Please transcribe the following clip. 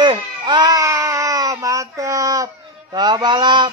Ah, mantap. Kabala.